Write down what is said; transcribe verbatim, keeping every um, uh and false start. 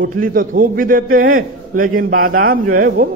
गुठली तो थूक भी देते हैं, लेकिन बादाम जो है वो।